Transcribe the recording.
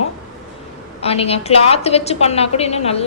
நீங்கள் கிளாத் வச்சு பண்ணால் கூட இன்னும் நல்லா.